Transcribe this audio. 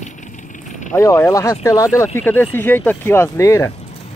Aí, ó, ela rastelada, ela fica desse jeito aqui, ó, as leiras.